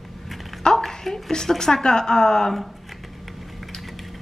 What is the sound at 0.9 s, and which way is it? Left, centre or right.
Speech, centre.